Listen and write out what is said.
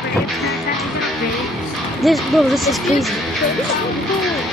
This, bro, this is crazy.